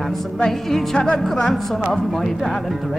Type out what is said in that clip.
And they each had a grandson of my darling.